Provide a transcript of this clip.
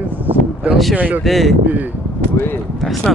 That shit right there. Where? That's not.